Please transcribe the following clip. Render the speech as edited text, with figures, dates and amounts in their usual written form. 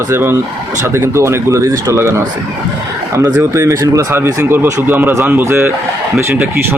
আছে এবং সাথে কিন্তু অনেকগুলো রেজিস্টার লাগানো আছে। আমরা যেহেতু এই মেশিনগুলো সার্ভিসিং করব, শুধু আমরা জানবো যে মেশিনটা কী।